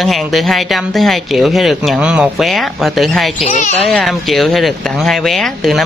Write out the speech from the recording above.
Đơn hàng từ 200 tới 2 triệu sẽ được nhận một vé, và từ 2 triệu tới 5 triệu sẽ được tặng hai vé, từ 5